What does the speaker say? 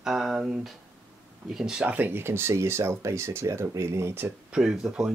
And I think you can see yourself basically. I don't really need to prove the point.